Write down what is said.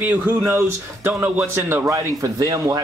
Who knows? Don't know what's in the writing for them. We'll have